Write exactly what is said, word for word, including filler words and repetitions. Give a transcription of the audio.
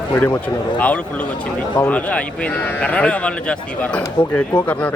Medium వచ్చినారు. ఆవులు ఫుల్గా వచ్చింది. ఆవులు. ఆవులు అయిపోయింది. కర్ణాటక వాళ్ళు జాస్తి ఈ వారం. ఓకే, ఎక్కువ కర్ణాటక.